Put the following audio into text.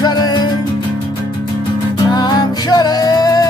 Cutting, I'm cutting.